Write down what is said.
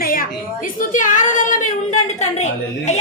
అయ్యా. ఈ స్తుతి ఆరాధనలో మీరు ఉండండి తండ్రి. అయ్యా.